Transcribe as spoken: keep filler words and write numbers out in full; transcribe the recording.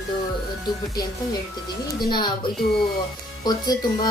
ದುಬ್ಬಟಿ ಅಂತ ಹೇಳ್ತಿದೀವಿ. ಇದನ್ನ ಇದು ಹೊಚ್ಚೆ ತುಂಬಾ.